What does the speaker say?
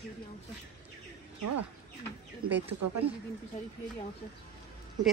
हो, बेथुको पनि। दिन पछाडि फेरि आउँछ।